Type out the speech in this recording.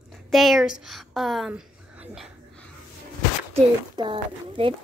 There's the